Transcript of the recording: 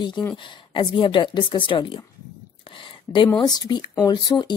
As we have discussed earlier. They must be also